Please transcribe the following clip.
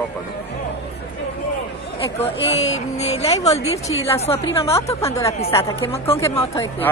No? Ecco, e lei vuol dirci la sua prima moto quando l'ha acquistata? Con che moto è qui?